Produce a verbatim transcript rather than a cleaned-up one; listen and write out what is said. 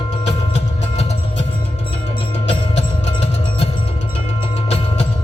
(no speech)